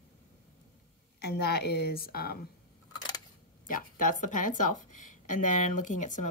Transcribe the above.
And that is, yeah, that's the pen itself. And then looking at some